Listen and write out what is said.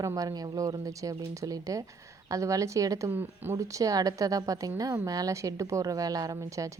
அப்புறம் பாருங்கள் எவ்வளோ இருந்துச்சு அப்படின்னு சொல்லிட்டு அது வலிச்சு எடுத்து முடித்து அடுத்ததாக பார்த்திங்கன்னா மேலே ஷெட்டு போடுற வேலை ஆரம்பித்தாச்சு.